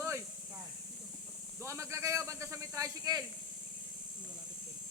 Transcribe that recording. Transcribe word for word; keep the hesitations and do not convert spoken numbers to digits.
Hoy! Doon ka maglagay oh, banda sa may tricycle.